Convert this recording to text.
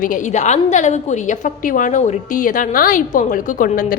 இது அந்த அளவுக்கு ஒரு எஃபெக்டிவான ஒரு டீயை தான் நான் இப்போ உங்களுக்கு கொண்டு வந்திருக்கேன்.